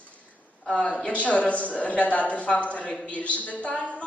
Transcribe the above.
Якщо розглядати фактори більш детально,